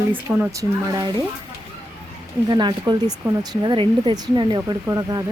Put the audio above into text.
తీసుకొని వచ్చింది మా డాడీ. ఇంకా నాటుకోళ్ళు తీసుకొని వచ్చింది కదా, రెండు తెచ్చిండండి, ఒకటి కూడా కాదు.